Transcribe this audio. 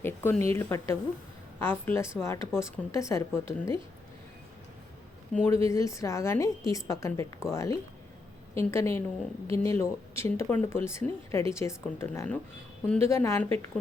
ఎక్కువ నీళ్లు పట్టవు. Half glass water పోసుకుంటే సరిపోతుంది. 3 విజిల్స్ రాగానే తీసి పక్కన పెట్టుకోవాలి. ఇంకా నేను గిన్నెలో చింతపండు పులుసుని రెడీ చేసుకుంటున్నాను. ముందుగా నానబెట్టుకున్న.